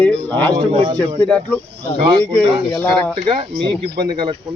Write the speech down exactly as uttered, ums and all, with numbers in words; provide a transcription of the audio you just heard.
Last మీరు చెప్పినట్లు మీకు ఎలా కరెక్ట్ గా మీకు ఇబ్బంది కలగకుండా.